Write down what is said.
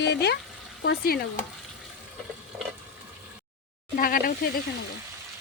দিয়ে দিয়ে কষিয়ে নেব। ঢাকাটা উঠিয়ে দেখে নেব।